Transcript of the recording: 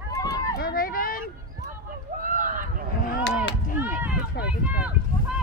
Go, Raven! Oh, dang it. Good try, good try.